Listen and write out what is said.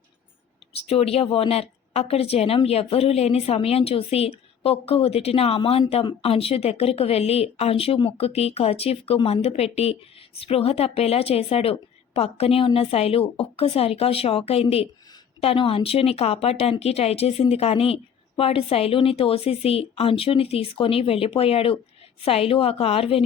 Studio owner. అక్కడ జనం ఎవ్వరూ లేని సమయం చూసి ఒక్క ఉదుటిన అమాంతం అంశు దగ్గరకు వెళ్ళి అంశు ముక్కుకి కర్చీఫ్కు మందు పెట్టి స్పృహ తప్పేలా చేశాడు. పక్కనే ఉన్న శైలు ఒక్కసారిగా షాక్ అయింది. తను అంశుని కాపాడటానికి ట్రై చేసింది, కానీ వాడు శైలుని తోసేసి అంశుని తీసుకొని వెళ్ళిపోయాడు. శైలు ఆ కార్ వెనుక.